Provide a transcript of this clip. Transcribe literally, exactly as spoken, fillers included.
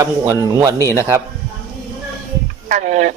งวดงวดนี้นะครับ อัน